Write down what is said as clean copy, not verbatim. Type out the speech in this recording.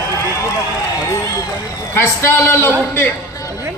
కష్టాలలో ఉండి.